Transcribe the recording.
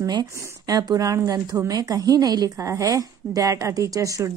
में, पुराण ग्रंथों में कहीं नहीं लिखा है that a teacher should.